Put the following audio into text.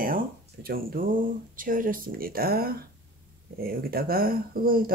이 정도 채워줬습니다. 예, 여기다가 흙을 더.